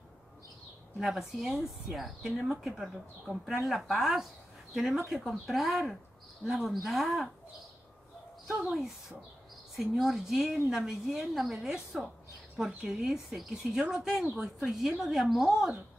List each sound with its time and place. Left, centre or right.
0.9 s speech: centre
8.6 s speech: centre